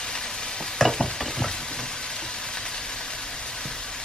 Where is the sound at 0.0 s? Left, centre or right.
Left.